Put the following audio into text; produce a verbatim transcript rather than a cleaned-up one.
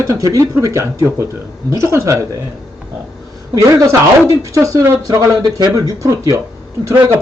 갭 일 퍼센트밖에 안 뛰었거든. 무조건 사야 돼. 어. 그럼 예를 들어서 아우딘 퓨처스라도 들어가려는데 갭을 육 퍼센트 뛰어. 좀 들어가기가.